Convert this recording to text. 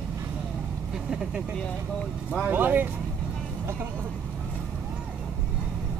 Mai. Bỏ đi.